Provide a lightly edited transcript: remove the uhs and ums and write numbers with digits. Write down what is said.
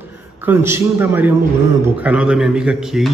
Cantinho da Maria Mulambo, o canal da minha amiga Kate.